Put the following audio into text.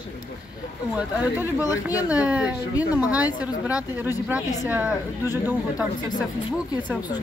От, Анатолій Балахнін, він намагається розібратися дуже довго там це все в Фейсбуці, це.